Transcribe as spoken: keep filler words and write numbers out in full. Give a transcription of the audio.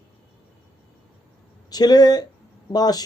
ছেলে বা।